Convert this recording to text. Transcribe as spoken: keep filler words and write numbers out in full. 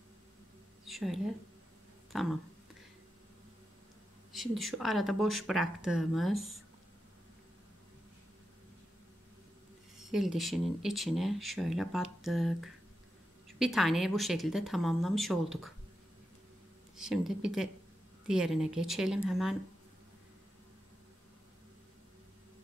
Şöyle, tamam. Şimdi şu arada boş bıraktığımız fil dişinin içine şöyle battık. Bir taneyi bu şekilde tamamlamış olduk. Şimdi bir de diğerine geçelim hemen.